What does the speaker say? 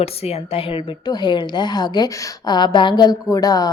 ಕೊಡಿಸಿ ಅಂತ ಹೇಳಿಬಿಟ್ಟು ಹೇಳಿದೆ. ಹಾಗೆ ಬ್ಯಾಂಗಲ್ ಕೂಡ.